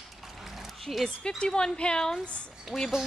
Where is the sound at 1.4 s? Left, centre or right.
Centre.